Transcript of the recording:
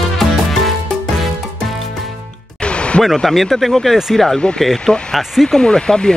Bueno, también te tengo que decir algo, que esto, así como lo estás viendo,